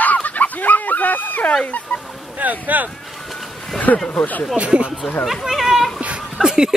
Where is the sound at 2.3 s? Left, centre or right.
Right.